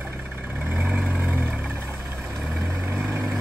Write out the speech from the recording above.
(no speech)